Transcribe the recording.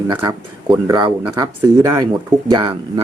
นะครับ คนเรานะครับซื้อได้หมดทุกอย่างนะ